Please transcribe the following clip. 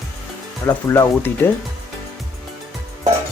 நல்லா ஃபுல்லாக ஊற்றிட்டு.